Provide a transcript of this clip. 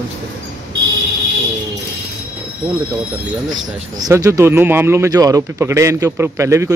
तो phone recover कर लिया हमने, snatch phone. Sir, जो दोनों मामलों में जो आरोपी पकड़े हैं, इनके ऊपर पहले भी कोई